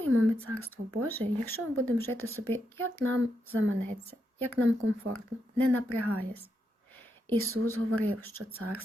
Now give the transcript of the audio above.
Ми Царство Боже, якщо ми будемо жити собі, як нам заманеться, як нам комфортно, не напрягаясь? Ісус говорив, що Царство